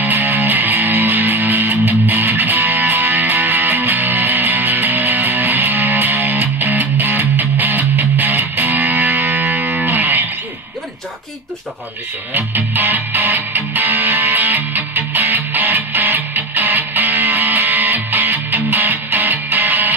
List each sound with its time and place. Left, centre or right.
0.0 s music: right
12.4 s music: right